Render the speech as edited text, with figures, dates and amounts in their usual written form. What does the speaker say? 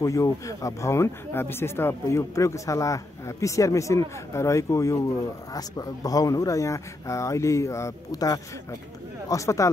यो भवन विशेष त यो प्रयोगशाला PCR machine रहेको यो भवन हो र यहाँ अहिले उता अस्पताल।